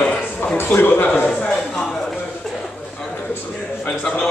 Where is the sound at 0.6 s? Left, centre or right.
Left.